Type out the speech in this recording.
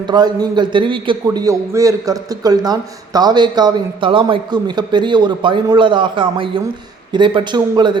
என்றால் நீங்கள் தெரிவிக்கக்கூடிய ஒவ்வேறு கருத்துக்கள் தான் தவெகவின் தலைமைக்கு மிகப்பெரிய ஒரு பயனுள்ளதாக அமையும். இதை பற்றி உங்களது